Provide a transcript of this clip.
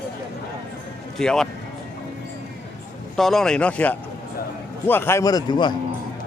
เสียวัด ต่อรองไหนเนาะเสีย ว่าขายเมื่อไหร่ถึงว่า